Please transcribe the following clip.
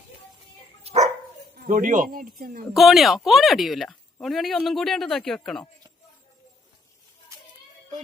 ഇതൊടിയോ? Conio? കോണി ഒടിയൂല. കോണി വേണമെങ്കിൽ ഒന്നും കൂടി അങ്ങട് ഇതാക്കി വെക്കണോ?